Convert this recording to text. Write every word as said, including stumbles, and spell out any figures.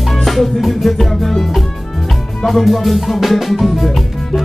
Sortez vite fêter avec. Pas besoin d'applaudissements, vous êtes pour tout.